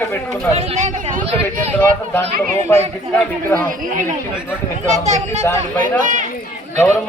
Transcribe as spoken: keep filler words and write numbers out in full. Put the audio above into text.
పెట్టుకున్నారు. కుడుక పెట్టిన తర్వాత దాంట్లో రూపాయి చిక్క విగ్రహం, ఈయన ఇచ్చినటువంటి విగ్రహం పెట్టి దానిపైన గౌరమ్మ.